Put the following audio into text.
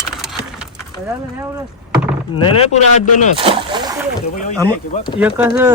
नाही नाही, पुरा हात दोन एकच.